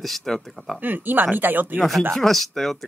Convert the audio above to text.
て知ったよって方。うん、今見たよっていう方。今知ったよって。